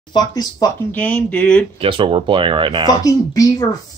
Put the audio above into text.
Fuck this fucking game, dude. Guess what we're playing right now? Fucking Beaver.